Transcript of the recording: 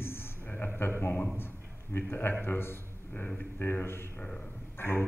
At that moment with the actors, with their clothes.